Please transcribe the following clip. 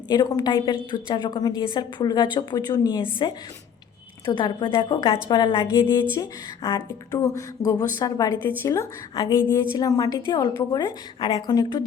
এরকম টাইপের 2-4 রকমের নিয়ে এসে, আর ফুল গাছও প্রচুর নিয়ে এসছে। তো তারপরে দেখো গাছপালা লাগিয়ে দিয়েছি, আর একটু গোবর সার বাড়িতে ছিল, আগেই দিয়েছিলাম মাটিতে অল্প করে, আর এখন একটু।